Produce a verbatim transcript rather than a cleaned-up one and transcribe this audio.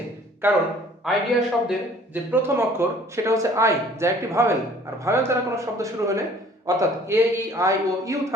কারণ আইডিয়া শব্দের যে প্রথম অক্ষর সেটা হচ্ছে আই, যা একটি ভাওয়েল, আর ভাওয়েল দ্বারা কোনো শব্দ শুরু হলে, অর্থাৎ এ E I O U.